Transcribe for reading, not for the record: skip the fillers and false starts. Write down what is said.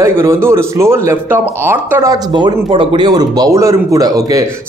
இவர் வந்து ஒரு slow left arm orthodox bowling போடக்கூடிய ஒரு பவுலரும் கூட. ஓகே.